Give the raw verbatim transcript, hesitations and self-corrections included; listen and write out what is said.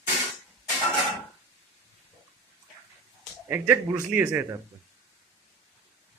Exact Bruce Lee ase এটা।